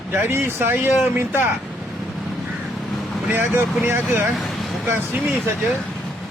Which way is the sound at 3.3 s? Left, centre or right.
Right.